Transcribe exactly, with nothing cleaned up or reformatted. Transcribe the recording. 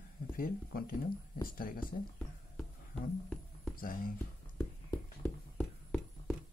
फिर कंटिन्यू इस तरीके से हम जाएंगे।